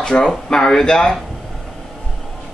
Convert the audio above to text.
Mario guy.